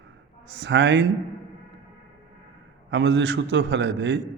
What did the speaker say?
Sign আমরা যদি সূত্র ফেলাই দেই।